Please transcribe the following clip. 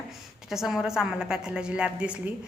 त्याच्यासमोरच आम्हाला pathology lab दिसली.